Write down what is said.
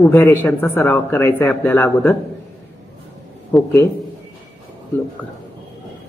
उभ्या रेषांचा सराव करायचा आहे आपल्याला अगोदर. ओके, लवकर.